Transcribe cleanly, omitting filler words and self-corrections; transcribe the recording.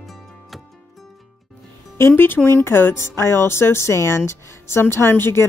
In between coats, I also sand. Sometimes you get